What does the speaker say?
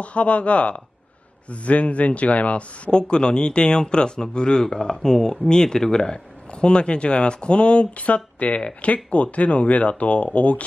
幅が全然違います。奥の2.4プラスのブルーがもう見えてるぐらい。こんだけ違います。この大きさって結構手の上だと大き